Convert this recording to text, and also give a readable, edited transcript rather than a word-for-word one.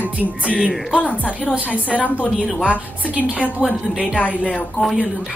จริงๆ ก็หลังจากที่เราใช้เซรั่มตัวนี้หรือว่าสกินแคร์ตัวอื่นใดๆแล้วก็อย่าลืมท